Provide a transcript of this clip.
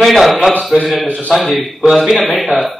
Invite our club's president, Mr. Sanjeev, who has been a mentor